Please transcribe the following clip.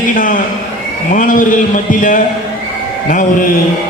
நான் மாணவர்கள் மத்தியில் நான் ஒரு